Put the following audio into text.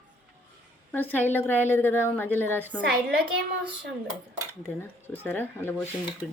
మరి సైడ్లోకి రాయలేదు కదా, మధ్యలో రాసిన. సైడ్లోకి ఏం అవసరం లేదు. అంతేనా? చూసారా, అలా పోసింది.